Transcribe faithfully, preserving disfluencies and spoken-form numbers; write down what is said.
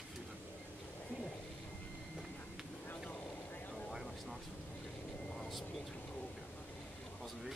File. File. We waren nog 's nachts vertrokken. Maar wel spotgoedkoop, ja. Het was een week.